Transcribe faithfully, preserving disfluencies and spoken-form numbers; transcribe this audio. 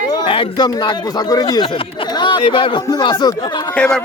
একদম নাক বোসা করে দিয়েছেন। এবার বন্ধু মাসুদ, এবার।